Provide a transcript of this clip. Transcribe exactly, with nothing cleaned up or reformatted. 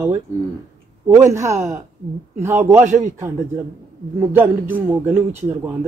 Mm. Wowe nta ntago waje wikandagira mu bya bindi by'umugani w'Ikinyarwanda.